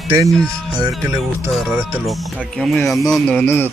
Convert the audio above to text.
Tenis, a ver qué le gusta agarrar a este loco. Aquí vamos llegando donde venden de